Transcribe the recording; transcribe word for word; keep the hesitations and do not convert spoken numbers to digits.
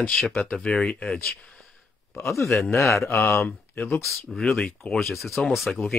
Chip at the very edge. But other than that, um, it looks really gorgeous. It's almost like looking